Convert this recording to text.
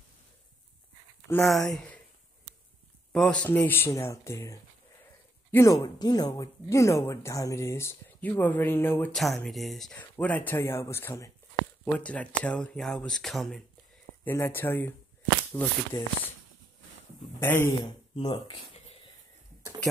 My Boss Nation out there. You know what time it is. You already know what time it is. What I tell y'all was coming. What did I tell y'all was coming? Didn't I tell you? Look at this. Bam. Look.